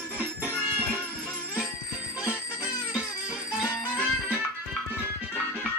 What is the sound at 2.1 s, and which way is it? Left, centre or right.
Music, right.